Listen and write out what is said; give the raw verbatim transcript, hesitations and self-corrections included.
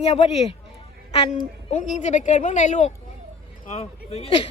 เงียบพอดี อันอุ้งอิงจะไปเกิดเมืองไหนลูก เอา